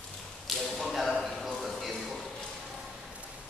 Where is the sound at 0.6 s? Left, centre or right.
Centre.